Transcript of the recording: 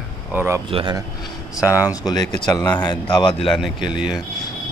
और अब जो है सारांश को लेके चलना है दवा दिलाने के लिए।